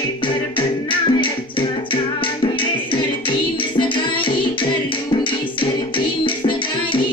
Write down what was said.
पर बनना अच्छा चाहिए। सर्दी में सगाई कर लूंगी, सर्दी में सगाई।